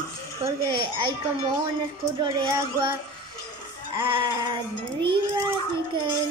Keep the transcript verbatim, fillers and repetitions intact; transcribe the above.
Porque hay como un escudo de agua arriba, así que.